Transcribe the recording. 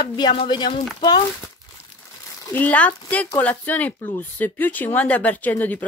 Abbiamo, vediamo un po', il latte colazione plus, più 50% di